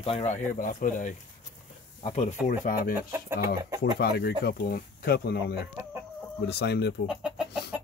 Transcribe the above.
Thing right here, but I put a 45 inch, 45 degree coupling on there with the same nipple.